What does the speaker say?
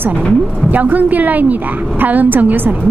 정류소는 영흥빌라입니다. 다음 정류소는.